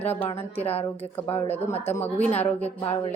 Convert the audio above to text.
ಬಾಣಂತಿಯರ ಆರೋಗ್ಯಕ್ಕೆ ಭಾಳ ಒಳ್ಳೆಯದು ಮತ್ತು ಮಗುವಿನ ಆರೋಗ್ಯಕ್ಕೆ ಭಾಳ ಒಳ್ಳೆಯದು.